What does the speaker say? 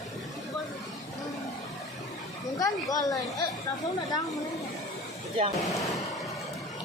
Bukan goleng. Langsung datang. Yang.